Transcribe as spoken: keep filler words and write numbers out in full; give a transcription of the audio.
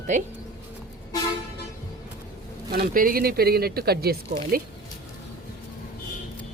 మనం పెరిగిన పెరిగినట్టు కట్ చేసుకోవాలి.